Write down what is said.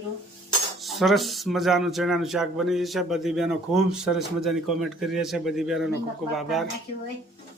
સરસ મજાનું ચણાનું શાક બની છે. બધી બહેનો ખૂબ સરસ મજાની કોમેન્ટ કરી રહ્યા છે. બધી બહેનોનો ખૂબ ખૂબ આભાર. નાખ્યું હોય.